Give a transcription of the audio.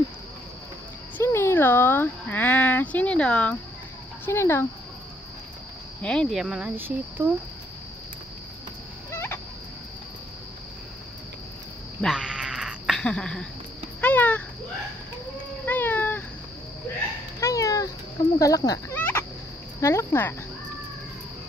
Sini loh. Nah, sini dong. Sini dong. Dia malah di situ. Bah. Ayo. Ayo. Ayo. Kamu galak nggak? Galak nggak?